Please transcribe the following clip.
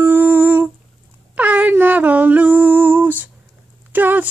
I never lose. Just.